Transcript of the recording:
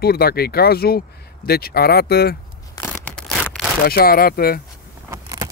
Dacă e cazul, deci arată și așa arată.